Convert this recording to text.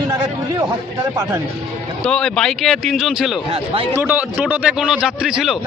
আগে তুলি হসপিটালে পাঠানি। তো ওই বাইকে তিনজন ছিল? হ্যাঁ, বাইকে। টোটোতে কোনো যাত্রী ছিল?